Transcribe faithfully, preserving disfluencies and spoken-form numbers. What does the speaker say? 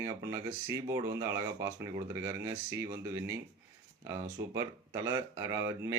அப்படின்னாக்கா C board வந்து அழகாக பாஸ் பண்ணி கொடுத்துருக்காருங்க. சி வந்து வின்னிங் சூப்பர். தலை.